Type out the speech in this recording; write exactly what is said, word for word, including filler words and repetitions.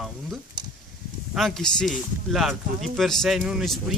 Anche se l'arco di per sé non esprime.